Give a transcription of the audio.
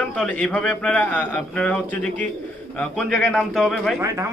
তাহলে এভাবে আপনারা হচ্ছে যে কি কোন জায়গায় নামতে হবে ভাই?